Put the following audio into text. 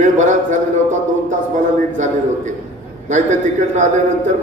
वेळ बराच झालेला होता, 2 तास मला लेट झालेले होते, नाहीतर तिकडनं आल्यानंतर.